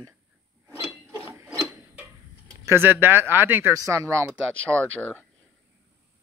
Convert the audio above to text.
Because I think there's something wrong with that charger.